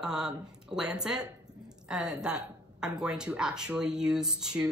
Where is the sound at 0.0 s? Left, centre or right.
Centre.